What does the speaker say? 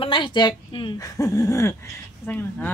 Meneh, Jack.